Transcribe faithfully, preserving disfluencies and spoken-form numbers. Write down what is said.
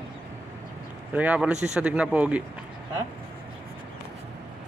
Kaya nga pala si Sadik na Pogi. Ha?